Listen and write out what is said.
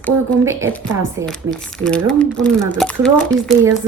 Uygun bir app tavsiye etmek istiyorum. Bunun adı Turo. Biz de yazın